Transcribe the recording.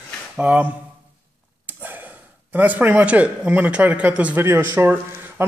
And that's pretty much it. I'm going to try to cut this video short. I'm